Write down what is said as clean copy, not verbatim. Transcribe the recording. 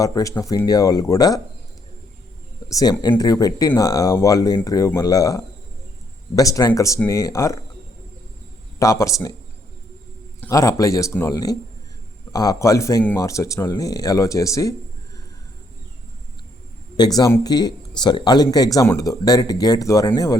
Corporation of India వాళ్ళు కూడా same interview పెట్టి వాళ్ళు ఇంటర్వ్యూ మళ్ళా బెస్ట్ ర్యాంకర్స్ని are టాపర్స్ని are apply చేసుకున్న వాళ్ళని, ఆ క్వాలిఫైయింగ్ మార్క్స్ వచ్చిన వాళ్ళని అలో చేసి ఎగ్జామ్కి, సారీ, వాళ్ళు ఇంకా ఎగ్జామ్ ఉండదు, డైరెక్ట్ గేట్ ద్వారానే వాళ్ళు.